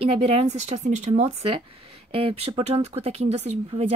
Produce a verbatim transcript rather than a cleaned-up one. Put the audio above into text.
I nabierający z czasem jeszcze mocy, przy początku takim dosyć, bym powiedziała,